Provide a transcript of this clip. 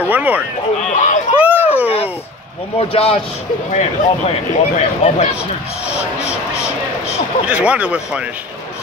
One more. Woo! One more, Josh. Plan, all plan, all plan, all plan. You just wanted to whiff punish.